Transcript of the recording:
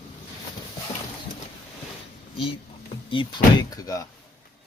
이 브레이크가.